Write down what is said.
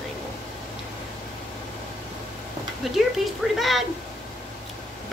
Anymore. But deer pee's pretty bad.